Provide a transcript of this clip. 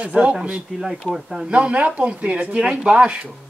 Exatamente lá e cortando. Não, não é a ponteira, é tirar embaixo.